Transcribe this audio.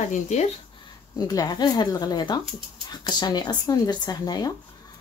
غادي ندير نقلع غير هاد الغليظة حقاش راني أصلا درتها هنايا.